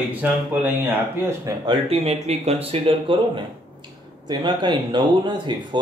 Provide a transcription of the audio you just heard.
Example અહીંયા આપ્યા છે ને, અલ્ટિમેટલી કન્સિડર કરો ને તો એમાં કાંઈ નવું નથી.